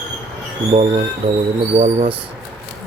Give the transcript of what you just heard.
বোয়াল মাছ উঠাবোর জন্য বোয়াল মাছ।